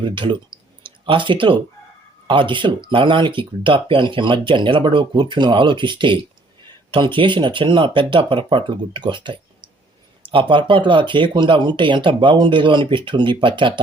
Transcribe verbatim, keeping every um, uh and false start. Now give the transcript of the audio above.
వృద్ధులు. ఆ స్థితిలో, ఆ దిశలో మరణానికి వృద్ధాప్యానికి మధ్య నిలబడో కూర్చునో ఆలోచిస్తే తను చేసిన చిన్న పెద్ద పొరపాట్లు గుర్తుకొస్తాయి. ఆ పొరపాట్లు అలా చేయకుండా ఉంటే ఎంత బాగుండేదో అనిపిస్తుంది. పశ్చాత్తాపం.